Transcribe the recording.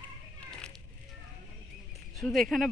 শুধু এখানে।